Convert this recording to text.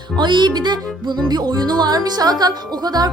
Ay bir de bunun bir oyunu varmış Hakan. O kadar.